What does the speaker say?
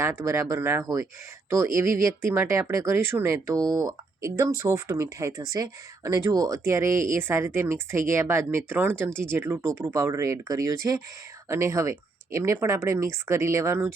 દાંત બરાબર ના હોય તો એવી વ્યક્તિ માટે આપણે કરીશું ને તો એકદમ સોફ્ટ મીઠાઈ થશે. અને જુઓ, અત્યારે એ સારી રીતે મિક્સ થઈ ગયા બાદ મેં 3 ચમચી જેટલું ટોપરું પાવડર એડ કર્યો છે અને હવે એમને પણ આપણે મિક્સ કરી લેવાનું.